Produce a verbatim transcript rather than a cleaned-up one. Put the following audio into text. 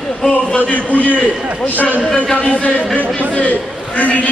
Pauvres dépouillés, jeunes précarisés, méprisés, humiliés.